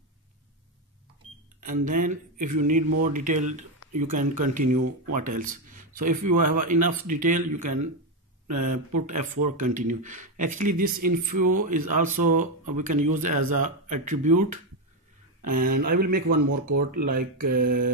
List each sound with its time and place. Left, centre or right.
1.6 s speech: right
4.6 s speech: right
5.1 s speech: right
5.5 s a sound: right
6.6 s speech: right
15.4 s speech: right
16.3 s speech: right
16.7 s speech: right
17.1 s speech: right
17.5 s speech: right